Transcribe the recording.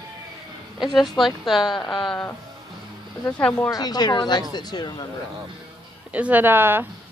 Is this like the, does this have more alcohol in it? TJ likes it too, remember. Is it,